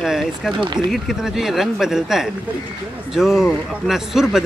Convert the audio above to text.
इसका जो गिरगिट की तरह जो ये रंग बदलता है, जो अपना सुर बदलता।